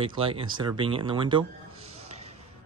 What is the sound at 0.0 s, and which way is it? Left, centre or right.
Speech, centre.